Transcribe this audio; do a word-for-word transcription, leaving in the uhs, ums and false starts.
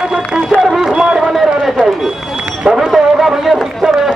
कि टीचर भी स्मार्ट बने रहने चाहिए, तभी तो होगा भैया शिक्षा व्यवस्था।